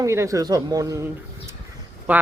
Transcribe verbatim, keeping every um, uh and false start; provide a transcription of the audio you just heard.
มีหนังสือสวดมนต์